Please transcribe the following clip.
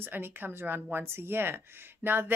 Only comes around once a year. Now